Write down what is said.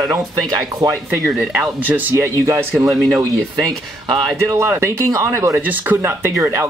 I don't think I quite figured it out just yet. You guys can let me know what you think. I did a lot of thinking on it, but I just could not figure it out.